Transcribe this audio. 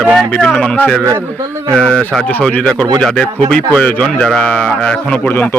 এবং বিভিন্ন মানুষের সাহায্য সহযোগিতা করব যাদের খুবই প্রয়োজন, যারা এখনো পর্যন্ত।